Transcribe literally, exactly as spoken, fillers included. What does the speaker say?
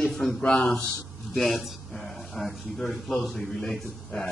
Different graphs that uh, are actually very closely related. Uh,